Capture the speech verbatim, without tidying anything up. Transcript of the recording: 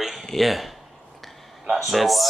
Yeah. Not sure. That's